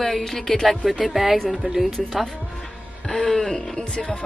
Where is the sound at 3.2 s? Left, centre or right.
Centre.